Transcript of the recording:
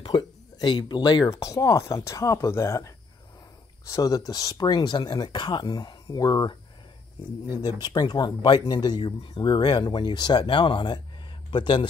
Put a layer of cloth on top of that so that the springs and the cotton were, the springs weren't biting into your rear end when you sat down on it, but then the